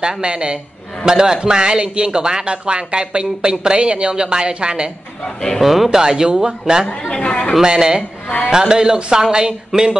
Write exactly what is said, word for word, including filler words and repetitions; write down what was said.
តាមែនទេ? បើដូចអាត្មាឯងលេងទាញកវ៉ាដល់ខ្វាងកែពេញពេញព្រៃ ញាតិញោមយកបាយឲ្យឆានទេ? តើអាយុណា មែនទេ? ដោយលោកសង្ឃអីមាន។